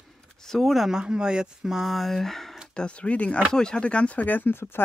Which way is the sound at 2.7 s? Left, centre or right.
Left.